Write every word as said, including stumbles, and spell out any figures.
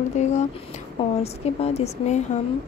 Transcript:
देगा। और उसके बाद इसमें हम।